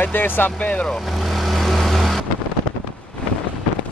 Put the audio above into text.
Right there, San Pedro.